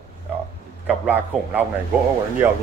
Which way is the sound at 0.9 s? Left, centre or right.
Centre.